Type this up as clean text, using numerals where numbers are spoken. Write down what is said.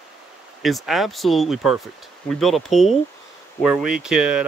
is absolutely perfect. We built a pool where we could